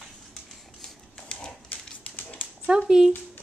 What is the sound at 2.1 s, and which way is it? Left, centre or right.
Dog, left.